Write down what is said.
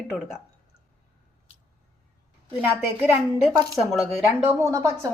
ഇട്ട് കൊടുക്കാം. ഇതിനകത്തേക്ക് 2 പച്ചമുളക്, രണ്ടോ മൂന്നോ പച്ചമുളക്.